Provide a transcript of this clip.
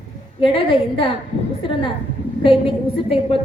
ಎಡಗೈಯಿಂದ ಉಸಿರನ್ನ ಕೈ ಉಸಿರು ತೆಗೆದುಕೊಳ್ತಾ.